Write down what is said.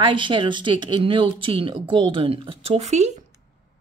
Eyeshadow Stick in 010 Golden Toffee.